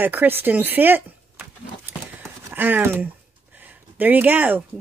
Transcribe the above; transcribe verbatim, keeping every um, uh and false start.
Kristen Fit. Um, there you go.